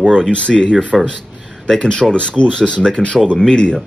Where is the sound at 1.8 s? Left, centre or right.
Left.